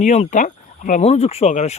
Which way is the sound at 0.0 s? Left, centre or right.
Left.